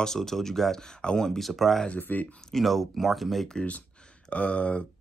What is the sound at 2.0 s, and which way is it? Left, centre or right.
Speech, left.